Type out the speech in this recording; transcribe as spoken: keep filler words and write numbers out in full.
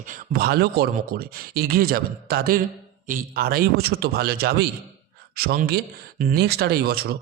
ভালো কর্ম করে এগিয়ে যাবেন, তাদের এই আড়াই বছর তো ভালো যাবেই, সঙ্গে নেক্সট আড়াই বছরও।